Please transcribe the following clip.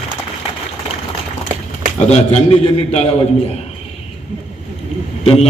आता ज्यांनी ज्यांनी टाळ्या वाजविल्या त्यांना.